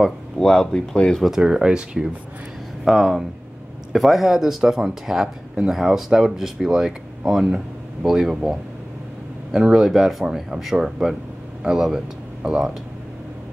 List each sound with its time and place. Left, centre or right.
0.4 s speech: centre
1.4 s speech: centre
2.8 s speech: centre